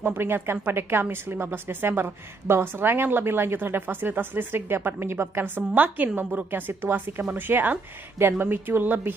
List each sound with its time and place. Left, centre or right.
0.0 s a woman's voice: right